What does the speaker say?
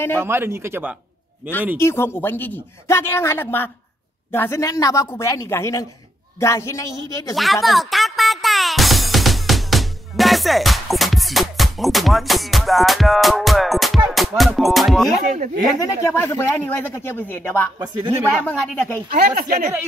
Ba ma da ni kake ba. Menene? Ikon Ubangiji. Kaga yan halak ma ga su nan, ina baku bayani, gashi nan, gashi nan hide da su kaga. Ìyábọ̀ kápátá ẹ̀. Dẹ́sẹ̀. Wọ́n ti gbà lọ́wọ́ ẹ̀. Malam Kwamfani. Yanzu nake ba su bayani, wai suka ce ba su yadda ba. Ni Ba su yadda da me ba. bayan mun haɗu da kai. Ba su yarda da.